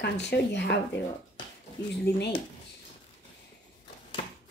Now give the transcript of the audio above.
Can show you how they are usually made.